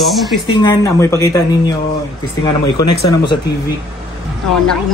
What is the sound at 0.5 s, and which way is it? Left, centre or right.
Speech, centre.